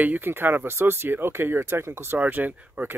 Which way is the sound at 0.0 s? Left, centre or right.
Right.